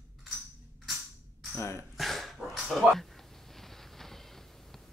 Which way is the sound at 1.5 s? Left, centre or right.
Left.